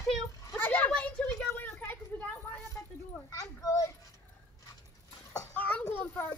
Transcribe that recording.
Two. But you gotta wait until we go in, okay? Because we gotta line up at the door. I'm good. I'm going first.